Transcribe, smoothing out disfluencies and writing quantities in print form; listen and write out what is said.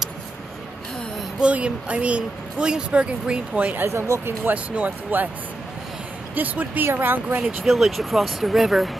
Williamsburg and Greenpoint as I'm looking west-northwest. This would be around Greenwich Village across the river.